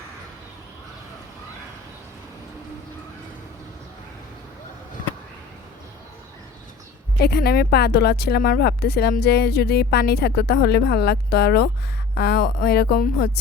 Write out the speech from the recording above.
এখানে আমি পা দোলাচ্ছিলাম আর ভাবতেছিলাম যে যদি পানি থাকতো তাহলে ভাল লাগতো আরও। এরকম হচ্ছে।